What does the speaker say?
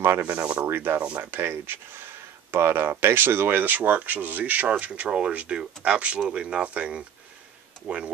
Might have been able to read that on that page. But basically the way this works is these charge controllers do absolutely nothing when